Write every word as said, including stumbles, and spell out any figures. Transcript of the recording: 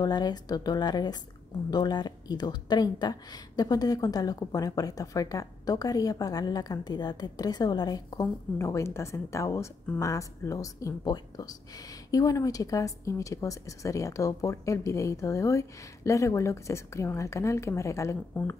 Dólares, dos dólares, un dólar y dos treinta. Después de descontar los cupones por esta oferta, tocaría pagar la cantidad de trece dólares con noventa centavos más los impuestos. Y bueno, mis chicas y mis chicos, eso sería todo por el videito de hoy. Les recuerdo que se suscriban al canal, que me regalen un